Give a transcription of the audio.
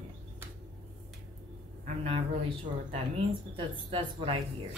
I'm not really sure what that means, but that's what I hear.